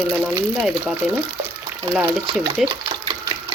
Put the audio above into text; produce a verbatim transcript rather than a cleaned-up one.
நல்லா இது பார்த்திங்கன்னா நல்லா அடித்து விட்டு.